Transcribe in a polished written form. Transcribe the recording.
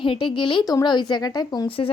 হেঁটে গেলেই তোমরা ওই জায়গাটায় পৌঁছে যাবে।